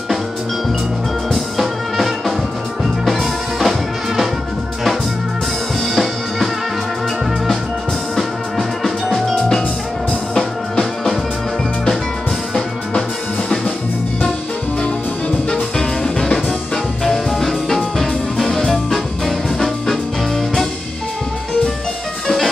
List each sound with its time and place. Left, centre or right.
1.3 s music: centre
8.2 s music: centre
15.5 s music: centre
17.1 s music: centre